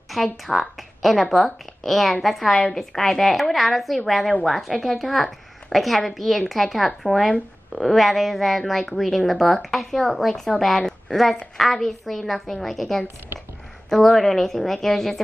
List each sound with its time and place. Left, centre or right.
0.1 s a woman's voice: centre
7.2 s speech: centre
7.8 s speech: centre
10.8 s a sound: centre
11.5 s a woman's voice: centre